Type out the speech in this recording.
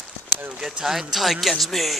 I don't get tied, tide gets me.